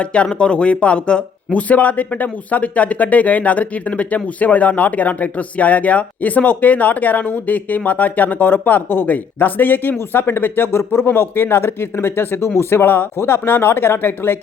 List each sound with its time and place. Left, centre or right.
0.0 s speech: left